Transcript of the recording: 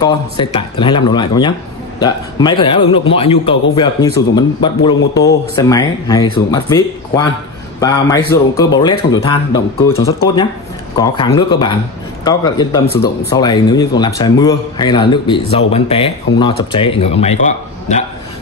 Con xe tải tấn 25 đổ lại các bác nhé. Đấy, máy có thể đáp ứng được mọi nhu cầu công việc như sử dụng bắt bu lông ô tô, xe máy hay sử dụng bắt vít, khoan. Và máy sử dụng động cơ bóng led không chổi than, động cơ chống sắt cốt nhé, có kháng nước cơ bản. Các bạn yên tâm sử dụng sau này nếu như còn làm trời mưa hay là nước bị dầu bắn té, không lo chập cháy ảnh hưởng đến máy các bạn. Đấy.